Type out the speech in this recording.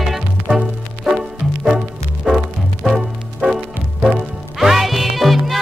I didn't know.